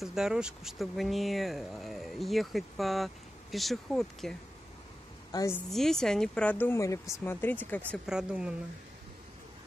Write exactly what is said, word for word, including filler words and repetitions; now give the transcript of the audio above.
В дорожку, чтобы не ехать по пешеходке. А здесь они продумали, посмотрите, как все продумано.